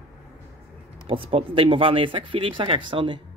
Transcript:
Pod spod zdejmowany jest jak w Philipsach, jak w Sony.